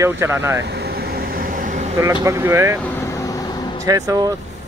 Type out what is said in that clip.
और चलाना है। तो लगभग जो है 600।